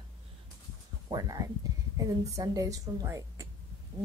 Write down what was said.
Or 9. And then Sundays from like